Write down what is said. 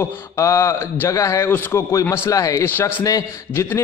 जगह है उसको कोई मसला है। इस शख्स ने जितनी।